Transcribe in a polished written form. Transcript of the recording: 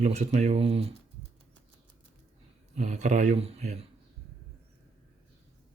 Lumusot na yung karayom. Ayan.